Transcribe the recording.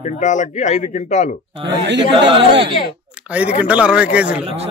క్వింటాలకి 5 quintal, 5 quintal 60 కేజీలు.